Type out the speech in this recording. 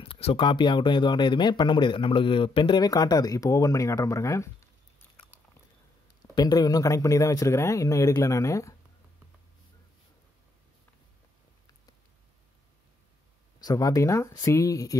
So copy ஆகட்டும் எதுவாகட்டும் எதுவுமே பண்ண முடியாது. நம்மளுக்கு பென்ட்ரைவே காட்டாது. இப்போ ஓப்பன் பண்ணி காட்டுறேன் பாருங்கள். பென்ட்ரைவ் இன்னும் கனெக்ட் பண்ணி தான் வச்சுருக்கிறேன், இன்னும் எடுக்கலை நான். ஸோ பார்த்தீங்கன்னா சி.